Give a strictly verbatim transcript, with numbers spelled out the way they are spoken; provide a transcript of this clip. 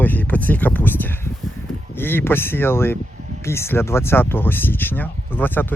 По цій капусті. Її посіяли після двадцятого січня. З двадцятого.